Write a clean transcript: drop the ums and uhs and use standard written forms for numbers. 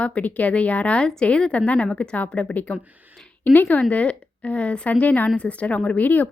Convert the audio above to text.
பிடிக்காது. யாராவது செய்து தந்தால் நமக்கு சாப்பிட பிடிக்கும். இன்றைக்கி வந்து சஞ்சய் நானும் சிஸ்டர் அவங்க ஒரு வீடியோ.